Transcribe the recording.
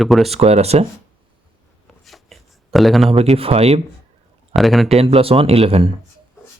উপরে স্কোয়ার আছে, তাহলে এখানে হবে কি 5, আর এখানে 10 + 1 11।